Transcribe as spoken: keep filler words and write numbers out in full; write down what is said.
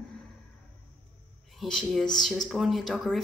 Here she is. She was born near Docker River.